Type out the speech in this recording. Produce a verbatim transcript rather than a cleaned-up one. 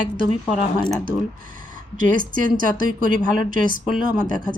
একদমই পরা হয় না দুল। ড্রেস চেঞ্জ যতই করি, ভালো ড্রেস পরলেও আমার দেখা যায়।